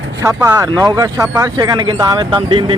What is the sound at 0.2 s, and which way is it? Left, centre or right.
Speech, centre.